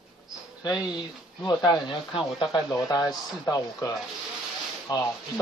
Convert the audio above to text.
所以如果大家要看，我大概揉大概4到5个，一。